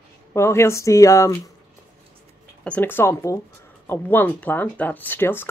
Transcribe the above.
Well, here's the, as an example of one plant that still